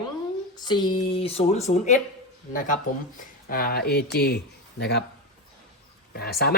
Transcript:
2400S นะครับผมAJ นะครับ สามารถ